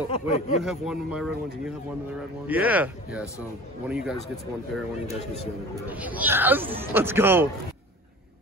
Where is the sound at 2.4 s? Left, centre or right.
Centre.